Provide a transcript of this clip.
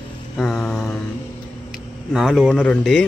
4 owner வண்டி.